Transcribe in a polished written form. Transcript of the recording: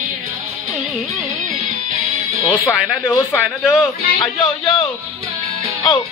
โอ้สายนะดูสายนะดูอ่ะโยโย่ โอ้